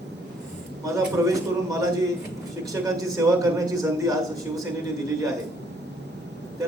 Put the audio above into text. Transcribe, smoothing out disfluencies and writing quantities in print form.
माझा प्रवेश करून मला जी शिक्षकांची सेवा करण्याची संधी आज शिवसेनेने दिलेली आहे. त्या.